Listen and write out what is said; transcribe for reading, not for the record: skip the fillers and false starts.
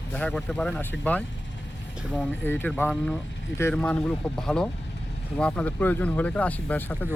দেখা করতে পারেন আশিক ভাই। এবং এই ইটের মানগুলো খুব ভালো এবং আপনাদের প্রয়োজন হলে আশিক ভাইয়ের সাথে।